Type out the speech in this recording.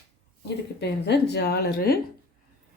இதுக்கு பேர் தான் ஜாலரு.